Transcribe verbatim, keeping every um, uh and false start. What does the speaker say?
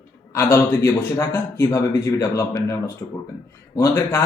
আদালতে গিয়ে বসে থাকা, কিভাবে বিজিবি ডেভেলপমেন্ট নষ্ট করবেন। ওনাদের কাজ।